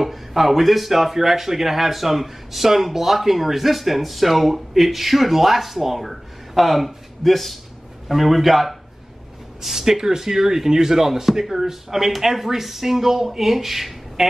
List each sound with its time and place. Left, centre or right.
0.0 s speech: centre
9.6 s speech: centre